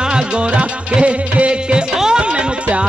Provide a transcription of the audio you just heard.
गोरा के ओ मैनू प्यार।